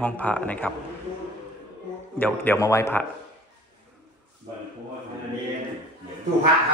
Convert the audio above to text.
ห้องพระนะครับ เดี๋ยวมาไหว้พระ ตู้พระ.